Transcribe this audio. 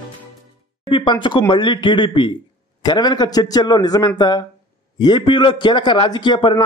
పంచకు మళ్లీ టీడీపీ తెర వెనుక చర్చల్లో నిజమెంత? ఏపీలో కీలక రాజకీయ పరిణామాలు.